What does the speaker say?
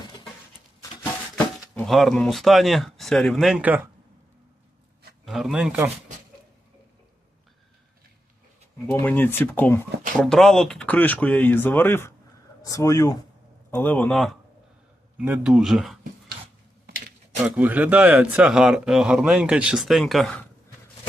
В гарному стані, вся рівненька, гарненька. Бо мені ціпком продрало тут кришку, я її заварив свою, але вона не дуже так виглядає. А ця гарненька, чистенька.